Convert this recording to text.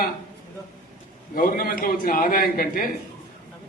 గవర్నమెంట్లో వచ్చిన ఆదాయం కంటే.